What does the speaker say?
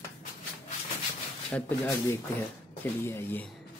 छत पर जाकर देखते हैं, चलिए आइए।